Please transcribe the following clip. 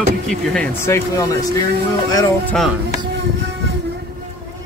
Hope you keep your hands safely on that steering wheel at all times.